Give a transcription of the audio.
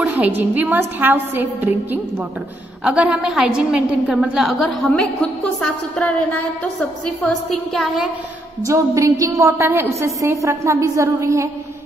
Hygiene, we must have safe drinking water. अगर हमें hygiene maintain कर, मतलब अगर हमें खुद को साफ सुथरा रहना है तो सबसे फर्स्ट थिंग क्या है, जो ड्रिंकिंग वाटर है उसे सेफ रखना भी जरूरी है।